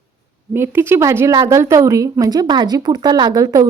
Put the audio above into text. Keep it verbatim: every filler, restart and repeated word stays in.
मेथीची भाजी लागल तवरी, म्हणजे भाजीपुरता लागल तवरी.